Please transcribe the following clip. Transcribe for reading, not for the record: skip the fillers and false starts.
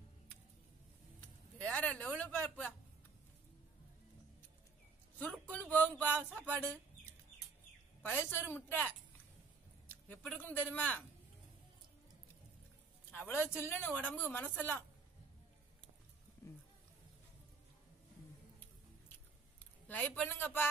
வேற லெவலுப்பா. இப்ப சுருக்குன்னு போகும்பா சாப்பாடு. பழைய சோறு முட்டை எப்படி இருக்கும் தெரியுமா? அவ்வளவு சில்லுன்னு உடம்பு மனசெல்லாம். லைக் பண்ணுங்கப்பா.